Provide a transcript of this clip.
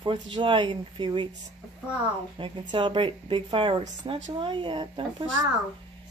4th of July in a few weeks. Fall. I can celebrate big fireworks. It's not July yet. Don't push. Fall.